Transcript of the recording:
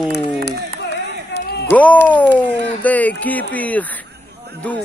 Gol da equipe do